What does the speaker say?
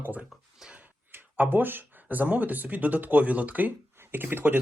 Коврик. Або ж замовити собі додаткові лотки, які підходять.